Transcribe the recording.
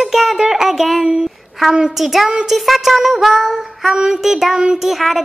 Together again. Humpty Dumpty sat on a wall. Humpty Dumpty had a